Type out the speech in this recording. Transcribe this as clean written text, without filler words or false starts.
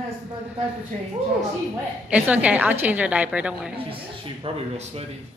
Has the diaper change. Ooh, she wet. It's okay. I'll change her diaper. Don't worry. She's probably real sweaty.